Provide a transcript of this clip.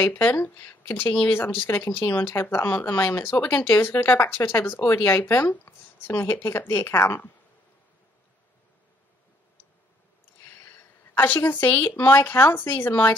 open. Continue is I'm just going to continue on the table that I'm on at the moment. So what we're going to do is we're going to go back to a table that's already open. So I'm going to hit pick up the account. As you can see, my accounts, these are my